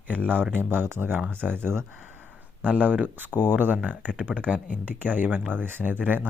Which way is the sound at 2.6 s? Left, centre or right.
Right.